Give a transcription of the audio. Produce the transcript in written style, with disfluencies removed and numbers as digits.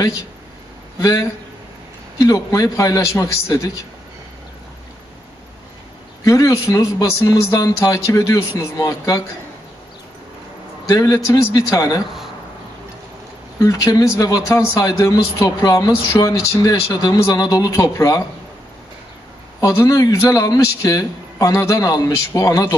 Ve bir lokmayı paylaşmak istedik. Görüyorsunuz, basınımızdan takip ediyorsunuz muhakkak. Devletimiz bir tane. Ülkemiz ve vatan saydığımız toprağımız şu an içinde yaşadığımız Anadolu toprağı. Adını güzel almış ki anadan almış bu Anadolu.